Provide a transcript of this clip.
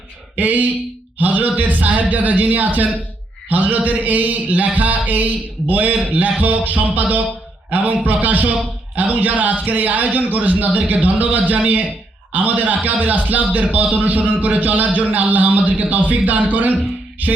এই হজরতের সাহেবজাদা যিনি আছেন, হজরতের এই লেখা, এই বইয়ের লেখক, সম্পাদক এবং প্রকাশক এবং যারা আজকের এই আয়োজন করেছেন তাদেরকে ধন্যবাদ জানিয়ে আমাদের আকাবের আসলাফদের পথ অনুসরণ করে চলার জন্য আল্লাহ আমাদেরকে তৌফিক দান করেন।